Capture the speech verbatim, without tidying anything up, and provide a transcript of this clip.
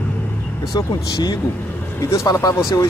Eu sou contigo. E Deus fala para você hoje.